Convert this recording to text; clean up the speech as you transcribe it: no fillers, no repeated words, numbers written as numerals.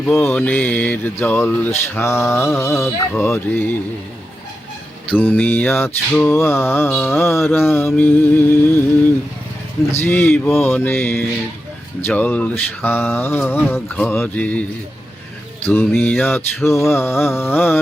জীবনের জলসা ঘরে তুমি আছো আর আমি, জীবনের জলসা ঘরে তুমি আছো আর।